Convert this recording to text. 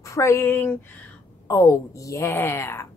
Praying. Oh, yeah.